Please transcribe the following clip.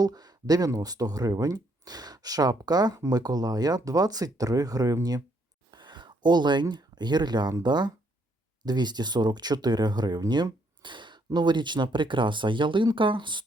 90 гривень. Шапка Миколая 23 гривні. Олень гірлянда 244 гривні. Новорічна прикраса ялинка.